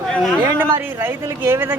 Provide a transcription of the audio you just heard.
ఏంటి మరి రైతులకి ఏ విధంగా?